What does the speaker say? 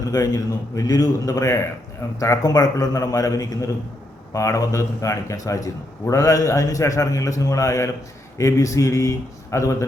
കഴിഞ്ഞിരുന്നു. വലിയൊരു എന്താ പറയുക, തഴക്കം പഴക്കമുള്ള നടന്മാർ അഭിനയിക്കുന്നൊരു പാഠം അദ്ദേഹത്തിന് കാണിക്കാൻ സാധിച്ചിരുന്നു. കൂടാതെ അതിനുശേഷം ഇറങ്ങിയുള്ള സിനിമകളായാലും ABCD, അതുപോലെ തന്നെ.